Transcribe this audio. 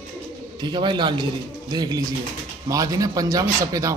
ठीक है भाई, लाल जीरी देख लीजिए, मादी ने पंजाब में सफ़ेद।